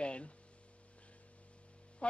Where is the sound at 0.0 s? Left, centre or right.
Left.